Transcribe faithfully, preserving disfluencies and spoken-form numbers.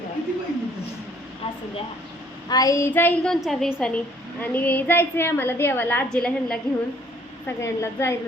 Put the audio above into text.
किती महिने? असू द्या, आई जाईल दोन चार दिवसांनी. आणि जायचंय आम्हाला देवाला, आजीला ह्यांना घेऊन सगळ्यांना जायला.